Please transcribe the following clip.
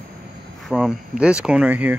From this cone right here.